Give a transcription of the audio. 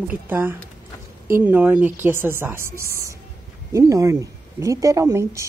Que tá enorme aqui essas hastes. Enorme, literalmente.